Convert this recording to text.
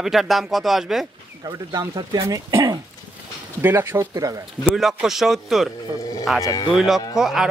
গাভীটার দাম কত আসবে? গাভীটার দাম চাচ্ছি আমি 2,70,000। 2,70,000। আচ্ছা, 2 লক্ষ। আর।